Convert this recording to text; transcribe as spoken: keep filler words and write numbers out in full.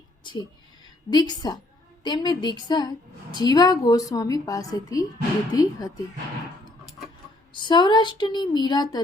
છે. દીક્ષા. તેમણે દીક્ષા જીવા ગોસ્વામી પાસેથી લીધી હતી. સૌરાષ્ટ્રની મીરા.